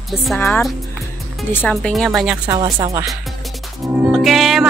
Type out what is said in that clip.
Besar, di sampingnya banyak sawah-sawah. Oke,